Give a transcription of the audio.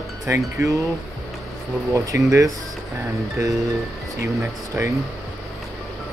Thank you for watching this, and see you next time.